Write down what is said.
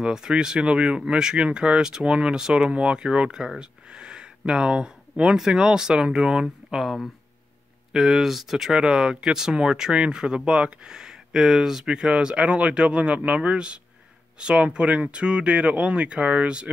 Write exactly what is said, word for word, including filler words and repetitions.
The three C N W Michigan cars to one Minnesota Milwaukee Road cars. Now, one thing else that I'm doing um, is to try to get some more train for the buck, is because I don't like doubling up numbers, so I'm putting two data only cars.